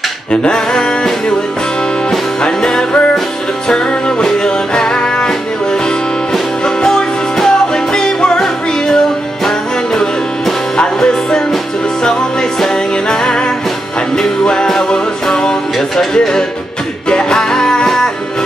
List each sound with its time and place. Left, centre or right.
0.3 s music: left
10.8 s music: left
17.1 s music: centre